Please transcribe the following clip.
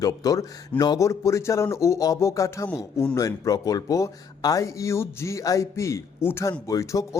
দপ্তর নগর পরিচালন ও অবকাঠামো উন্নয়ন প্রকল্প IUGIP উঠান বৈঠক।